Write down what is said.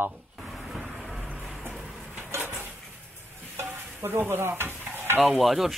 喝粥喝汤？我就吃。